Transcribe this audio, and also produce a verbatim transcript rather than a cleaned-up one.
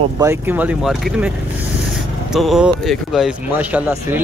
Biking वाली market में। तो एक गाइस माशाल्लाह।